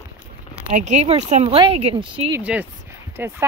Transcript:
I gave her some leg and she just decided.